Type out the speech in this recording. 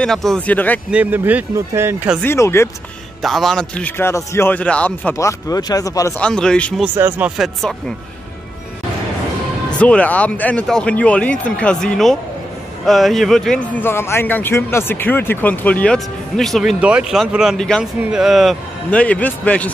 Habt, dass es hier direkt neben dem Hilton Hotel ein Casino gibt. Da war natürlich klar, dass hier heute der Abend verbracht wird. Scheiß auf alles andere, ich muss erstmal fett zocken. So, der Abend endet auch in New Orleans im Casino. Hier wird wenigstens auch am Eingang schön mit einer Security kontrolliert. Nicht so wie in Deutschland, wo dann die ganzen, ne, ihr wisst welche.